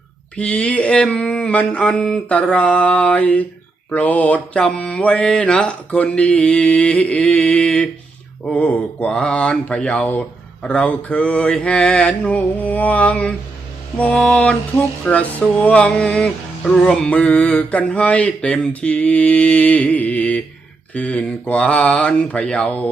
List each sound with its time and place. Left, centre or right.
0.3 s music: left
3.8 s speech: left
4.1 s mantra: left
4.5 s music: centre
5.2 s speech: centre
5.9 s music: left
9.0 s music: centre
12.4 s mantra: left
13.9 s music: left
14.2 s speech: centre
15.1 s music: left